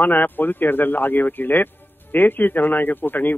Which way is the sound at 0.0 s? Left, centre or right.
Left.